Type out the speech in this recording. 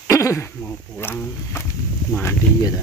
Mau pulang mandi ya.